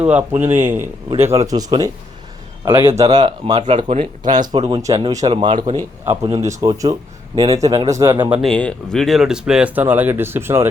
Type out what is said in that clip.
ఆ పుంజుని video call చూసుకొని, అలాగే ధర మాట్లాడుకొని, ట్రాన్స్పోర్ట్ గురించి అన్ని విషయాలు మాట్లాడుకొని ఆ పుంజుని తీసుకోవచ్చు. నేనైతే వెంకటేశ్వర గారి నెంబర్ని వీడియోలో డిస్ప్లే చేస్తాను, అలాగే డిస్క్రిప్షన్లో.